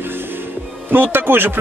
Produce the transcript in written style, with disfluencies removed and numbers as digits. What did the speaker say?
Ну, вот такой же.